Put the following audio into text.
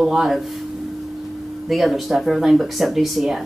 A lot of the other stuff, everything but except DCS.